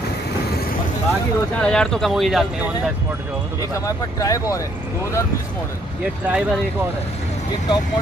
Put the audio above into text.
बाकी 2-4 हज़ार तो कम हो ही जाते हैं on the spot जो है। एक हमारे पास ट्राइब और है 2020 मॉडल। ये ट्राइबर एक और है, ये टॉप।